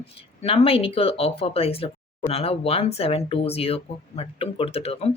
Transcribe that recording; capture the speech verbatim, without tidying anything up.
நம்ம இன்றைக்கி ஒரு ஆஃபர் ப்ரைஸில் one seven two ஜீரோக்கும் மட்டும் கொடுத்துட்ருக்கோம்.